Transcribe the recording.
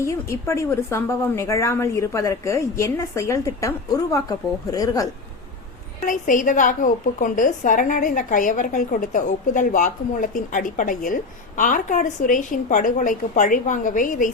இப்படி ஒரு சம்பவம் நிகழாமல் இருப்பதற்கு என்ன செயல் திட்டம் உருவாக்கப் போகிறீர்கள்? கொலை செய்ததாக ஒப்புக்கொண்டு சரணடைந்த கயவர்கள் கொடுத்த ஒப்புதல் வாக்குமூலத்தின் அடிப்படையில் ஆற்காடு சுரேஷின் படுகொலைக்கு பழிவாங்கவே இதை